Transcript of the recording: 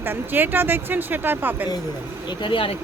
দেন, যেটা দেখছেন সেটাই পাবেন। এই যে দেখেন, এটারই আরেক।